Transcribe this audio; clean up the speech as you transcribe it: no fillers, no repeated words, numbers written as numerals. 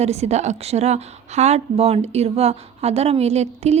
ಅಕ್ಷರ heart bond ಇರುವ ಅದರ ಮೇಲೆ.